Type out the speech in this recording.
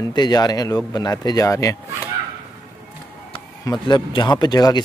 बनते जा रहे हैं, लोग बनाते जा रहे हैं। मतलब जहाँ पे जगह किसी।